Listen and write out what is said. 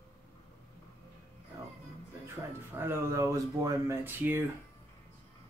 Oh, I'm trying to find out I was born met you.